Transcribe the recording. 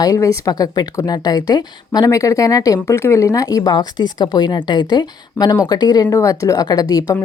Oil వేసి పక్కకు పెట్టుకున్నట్టయితే మనం ఎక్కడికైనా టెంపుల్కి వెళ్ళినా ఈ బాక్స్ తీసుకుపోయినట్టయితే మనం 1-2 వత్తులు అక్కడ దీపం.